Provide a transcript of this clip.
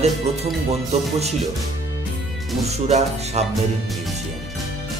প্রথম গন্তব্য ছিল পুরশুড়া সাবমেরিন মিউজিয়াম।